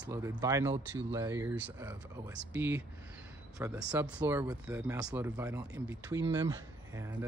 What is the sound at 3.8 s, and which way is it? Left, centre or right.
Speech, centre.